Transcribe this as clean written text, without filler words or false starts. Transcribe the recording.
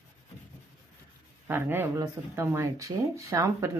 பாருங்கள் எவ்வளோ சுத்தமாயிடுச்சு. ஷாம்பு.